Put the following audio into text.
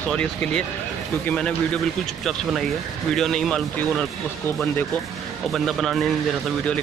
Sorry उसके लिए, क्योंकि मैंने वीडियो बिल्कुल चुपचाप से बनाई है। वीडियो नहीं मालूम थी ओनर उसको, बंदे को, और बंदा बनाने नहीं दे रहा था वीडियो।